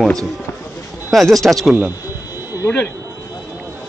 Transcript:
আছে। হ্যাঁ, just touch করলাম। লোডেড।